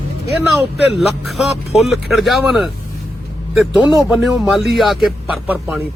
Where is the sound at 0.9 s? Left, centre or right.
Centre.